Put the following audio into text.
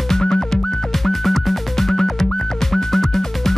(no speech)